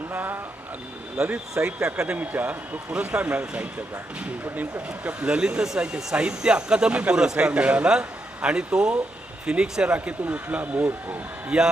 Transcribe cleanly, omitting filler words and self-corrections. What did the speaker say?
त्यांना ललित साहित्य अकादमीचा जो पुरस्कार मिळाला साहित्याचा, तो नेमका कुठच्या? ललित साहित्य साहित्य अकादमी पुरस्कार मिळाला आणि तो फिनिक्सच्या राखेतून उठला मोर या.